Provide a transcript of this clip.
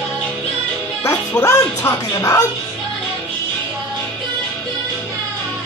That's what I'm talking about!